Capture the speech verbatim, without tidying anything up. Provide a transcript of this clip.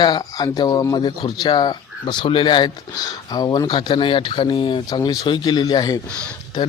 आणि त्यामध्ये खुर्च्या बसवलेल्या आहेत. अ, वन खात्याने या ठिकाणी चांगली सोय केलेली आहे. तर.